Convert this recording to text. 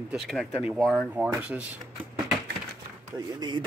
Disconnect any wiring harnesses that you need.